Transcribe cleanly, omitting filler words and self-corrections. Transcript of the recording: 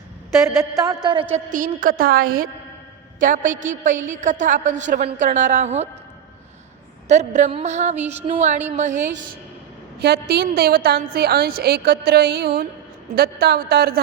तर दत्तावताराच्या तीन कथा आहेत, त्यापैकी पहिली कथा आपण श्रवण करणार आहोत. तर ब्रह्मा, विष्णू आणि महेश ह्या तीन देवतांचे अंश एकत्र येऊन दत्तावतार.